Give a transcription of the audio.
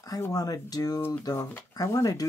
I want to do